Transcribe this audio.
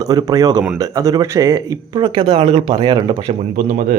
ഒരു പ്രയോഗമുണ്ട്. അതൊരു പക്ഷേ ഇപ്പോഴൊക്കെ അത് ആളുകൾ പറയാറുണ്ട്. പക്ഷേ മുൻപൊന്നും അത്